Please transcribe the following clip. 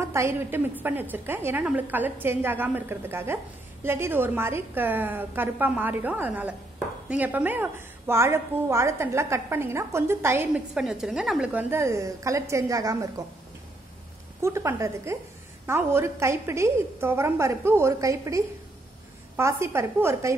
தயிர் விட்டு மிக்ஸ் பண்ணி வச்சுருக்கேன். ஏன்னா நம்மளுக்கு கலர் சேஞ்ச் ஆகாமல் இருக்கிறதுக்காக. இல்லாட்டி இது ஒரு மாதிரி கருப்பாக மாறிடும். அதனால் நீங்கள் எப்போவுமே வாழைப்பூ வாழைத்தண்டுலாம் கட் பண்ணிங்கன்னா கொஞ்சம் தயிர் மிக்ஸ் பண்ணி வச்சுருங்க. நம்மளுக்கு வந்து அது கலர் சேஞ்ச் ஆகாமல் இருக்கும். கூட்டு பண்ணுறதுக்கு நான் ஒரு கைப்பிடி துவரம் பருப்பு, ஒரு கைப்பிடி பாசிப்பருப்பு, ஒரு கை